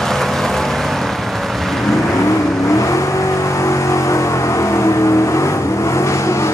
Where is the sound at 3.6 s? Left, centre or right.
Left.